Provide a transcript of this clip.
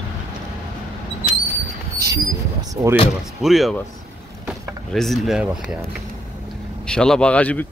Çiviye bas, oraya bas, buraya bas. Rezilliğe bak yani. İnşallah bagajı.